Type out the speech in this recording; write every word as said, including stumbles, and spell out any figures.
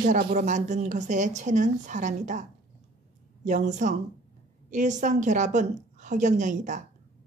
결합으로 만든 것의 체는 사람이다. 영성, 일성결합은 허경영이다.